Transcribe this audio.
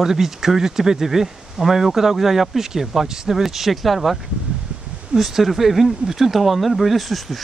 Orada bir köylü Tibet evi ama evi o kadar güzel yapmış ki bahçesinde böyle çiçekler var. Üst tarafı evin bütün tavanları böyle süslü.